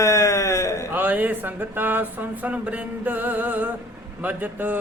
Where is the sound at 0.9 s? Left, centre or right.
Right.